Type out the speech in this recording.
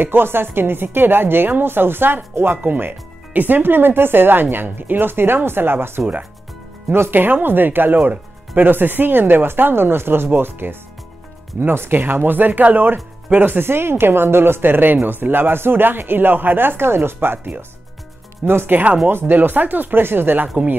Cosas que ni siquiera llegamos a usar o a comer. Y simplemente se dañan y los tiramos a la basura. Nos quejamos del calor, pero se siguen devastando nuestros bosques. Nos quejamos del calor, pero se siguen quemando los terrenos, la basura y la hojarasca de los patios. Nos quejamos de los altos precios de la comida.